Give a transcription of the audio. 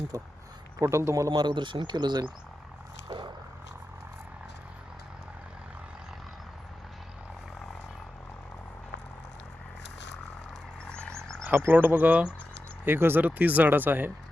Total तुम्हाला मार्गदर्शन केलं जाईल. हा प्लॉट बघा, 1030 झाडाचा आहे.